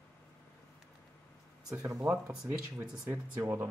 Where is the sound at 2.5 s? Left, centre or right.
Right.